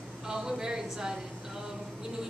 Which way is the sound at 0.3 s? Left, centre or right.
Centre.